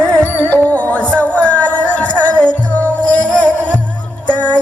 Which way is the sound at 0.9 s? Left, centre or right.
Left.